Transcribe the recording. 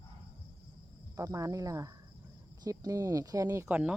ประมาณนี้แหละค่ะ คลิปนี้แค่นี้ก่อนเนาะ